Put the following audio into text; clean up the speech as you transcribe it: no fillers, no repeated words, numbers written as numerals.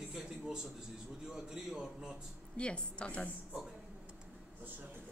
Indicating Wilson disease. Would you agree or not? Yes, totally. Okay.